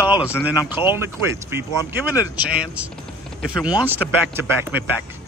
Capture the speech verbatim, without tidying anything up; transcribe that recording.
And then I'm calling it quits, people. I'm giving it a chance. If it wants to back to back me back.